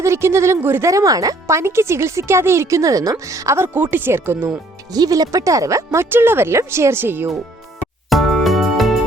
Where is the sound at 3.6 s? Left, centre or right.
Right.